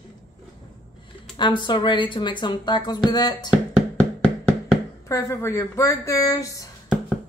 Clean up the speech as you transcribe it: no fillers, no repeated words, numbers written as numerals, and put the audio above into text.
I'm so ready to make some tacos with it. Perfect for your burgers.